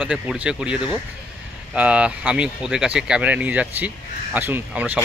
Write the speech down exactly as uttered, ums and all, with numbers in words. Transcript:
আপনাদের পরিচয় করিয়ে দেবো। আমি ওদের কাছে ক্যামেরা নিয়ে যাচ্ছি, আসুন আমরা সবাই।